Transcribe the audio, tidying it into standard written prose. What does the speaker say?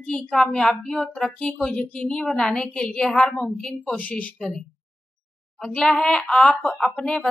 की कामयाबी और तरक्की को यकीनी बनाने के लिए हर मुमकिन कोशिश करें। अगला है, आप अपने।